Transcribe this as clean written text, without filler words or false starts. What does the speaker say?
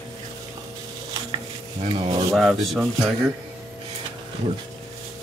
I know. A live sun tiger.